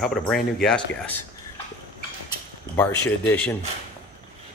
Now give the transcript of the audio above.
How about a brand new GasGas? Barcia edition.